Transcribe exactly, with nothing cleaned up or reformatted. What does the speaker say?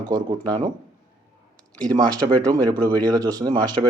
కోరుకుంటున్నాను. ఇది master bedroom. మీరు ఇప్పుడు వీడియోలో చూస్తుంది మాస్టర్.